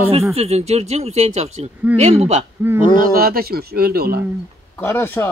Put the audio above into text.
Süssüzün, Cırcın, Hüseyin Çavuş'un. Değil mi baba? Onlar kardeşmiş, öldü onlar. Karaşa.